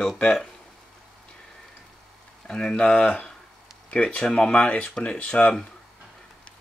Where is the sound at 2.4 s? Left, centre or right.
Centre.